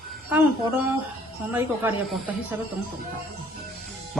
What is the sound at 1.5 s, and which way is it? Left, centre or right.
A man's voice, centre.